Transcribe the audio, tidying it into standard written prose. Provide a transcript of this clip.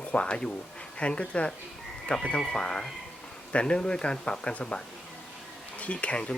ขวาอยู่แฮนด์ก็จะกลับไปทางขวา แต่เนื่องด้วยการปรับกันสะบัด ที่แข็งจน